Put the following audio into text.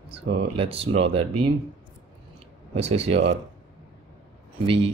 So let's draw that beam. This is your V.